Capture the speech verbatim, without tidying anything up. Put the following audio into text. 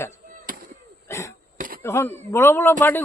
এখন বড় বড় পার্টি।